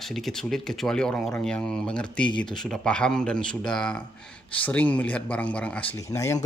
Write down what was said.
Sedikit sulit kecuali orang-orang yang mengerti gitu, sudah paham dan sudah sering melihat barang-barang asli. Nah, yang